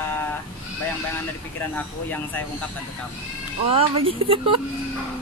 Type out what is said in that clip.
Bayang-bayangan dari pikiran aku yang saya ungkapkan ke kamu. Oh, begitu.